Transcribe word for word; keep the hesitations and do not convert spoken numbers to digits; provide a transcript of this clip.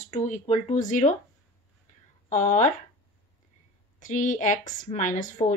Two equal to zero और three x minus four.